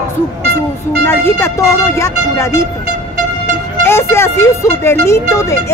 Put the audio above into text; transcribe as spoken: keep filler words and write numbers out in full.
Su, su, su nalguita todo ya curadito. Ese ha sido su delito de